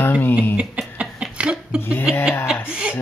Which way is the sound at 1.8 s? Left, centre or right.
Left.